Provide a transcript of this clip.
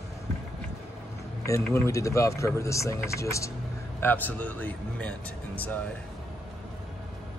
And when we did the valve cover, this thing is just absolutely mint inside.